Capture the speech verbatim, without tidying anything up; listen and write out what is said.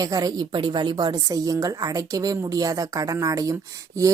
விநாயகரை இப்படி வழிபாடு செய்யுங்கள், அடைக்கவே முடியாத கடன் அடையும்.